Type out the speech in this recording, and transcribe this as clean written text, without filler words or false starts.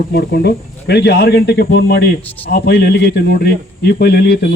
ಮಾಡಿಕೊಂಡು ಬೆಳಿಗ್ಗೆ 6 ಗಂಟೆಗೆ ಫೋನ್ ಮಾಡಿ, ಆ ಫೈಲ್ ಎಲ್ಲಿಗೈತೆ ನೋಡ್ರಿ, ಈ ಫೈಲ್ ಎಲ್ಲಿಗೈತೆ.